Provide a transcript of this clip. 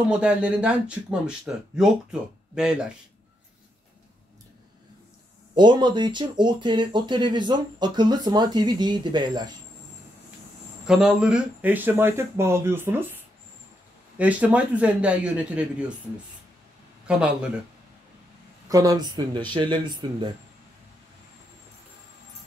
Modellerinden çıkmamıştı. Yoktu beyler. Olmadığı için o televizyon akıllı Smart TV değildi beyler. Kanalları HDMI'ye bağlıyorsunuz. HDMI üzerinden yönetilebiliyorsunuz kanalları. Kanal üstünde, şeyler üstünde.